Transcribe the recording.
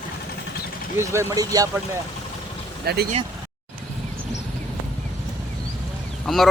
પિયુષભાઈ મળી ગયા આપણને. દાઢી ગયા અમારો.